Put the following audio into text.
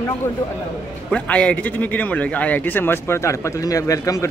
Not going to allow. पूण आयआयटीचें तुमी कितें म्हणलें की आयआयटी समज परत हाडपा तुमी welcome.